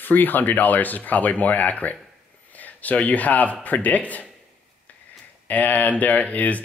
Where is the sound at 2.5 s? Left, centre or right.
Left.